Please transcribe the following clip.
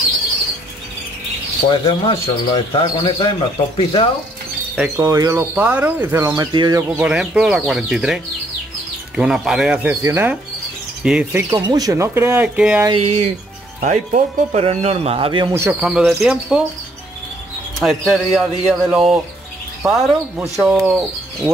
Pues ese macho lo está con esa hembra todo pisado. He cogido los paros y se los he metido yo, por ejemplo, la 43, que es una pareja excepcional. Y 5 muchos, no creas que hay poco, pero es normal. Ha habido muchos cambios de tiempo. Este día a día de los paros, muchos.